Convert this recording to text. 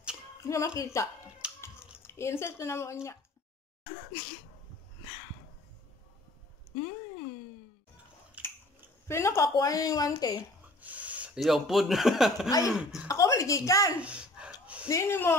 Hindi na makita. I-insert na mo niya. Pino ko, ako ano yung 1K. Ayaw pod. Ay, ako maligikan. Di mo.